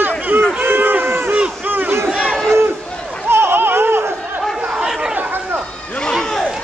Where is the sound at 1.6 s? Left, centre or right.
Right.